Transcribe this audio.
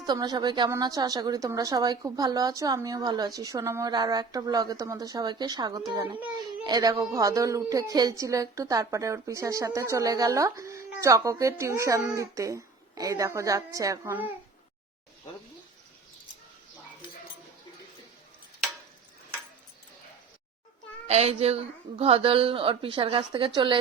তোমরা সবাই কেমন আছো? আশা করি তোমরা সবাই খুব ভালো আছো, আমিও ভালো আছি। সোনাময়ের আরো একটা ব্লগে তোমাদের সবাইকে স্বাগত জানাই। এই দেখো ঘদল উঠে খেলছিল একটু, তারপরে ওর পিসার সাথে চলে গেল চককে টিউশন দিতে। এই দেখো যাচ্ছে এখন। এই যে ঘদল ওর পিসার কাছ থেকে চলে।